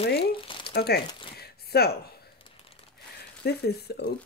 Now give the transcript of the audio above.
Okay, so this is so